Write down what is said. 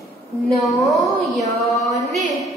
નયને.